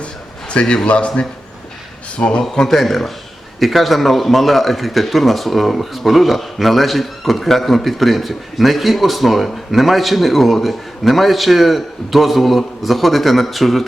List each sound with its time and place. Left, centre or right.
0.0 s a sound: left
0.9 s a man's voice: left
2.6 s speech: centre